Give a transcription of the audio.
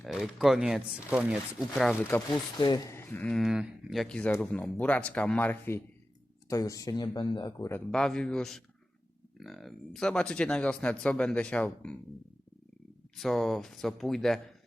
Koniec uprawy kapusty, jak i zarówno buraczka, marchwi. To już się nie będę akurat bawił już. Zobaczycie na wiosnę, co będę siał, w co pójdę.